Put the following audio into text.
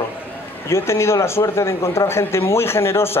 Yo he tenido la suerte de encontrar gente muy generosa.